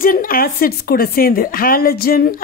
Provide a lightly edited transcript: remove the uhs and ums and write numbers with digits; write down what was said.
Acids கூட சேர்ந்து, halogen.